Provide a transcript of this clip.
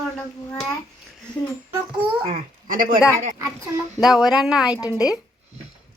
എന്റെ ഇതാ ഒരെണ്ണം ആയിട്ടുണ്ട്.